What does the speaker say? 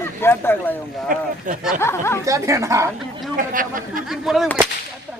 கேட்டாங்களா இவங்க? கேட்டேனா? வண்டி டியூ கட்டாம தூக்கி போனது.